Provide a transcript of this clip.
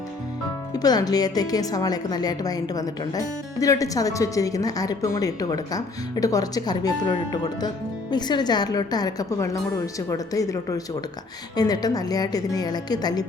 ഇപ്പോൾ കണ്ടില്ലേ, ഏത്തക്കയും സവാളയൊക്കെ നല്ലതായിട്ട് വഴണ്ട് വന്നിട്ടുണ്ട്. ഇതിലോട്ട് ചതച്ച് വെച്ചിരിക്കുന്ന അരപ്പും കൂടി ഇട്ട് കൊടുക്കാം. ഇട്ട് കുറച്ച് കറിവേപ്പിലോട് ഇട്ട് കൊടുത്ത് മിക്സിയുടെ ജാറിലോട്ട് അരക്കപ്പ് വെള്ളം കൂടി ഒഴിച്ച് കൊടുത്ത് ഇതിലോട്ട് ഒഴിച്ച് കൊടുക്കാം. എന്നിട്ട് നല്ലതായിട്ട് ഇതിനെ ഇളക്കി തല്ലി.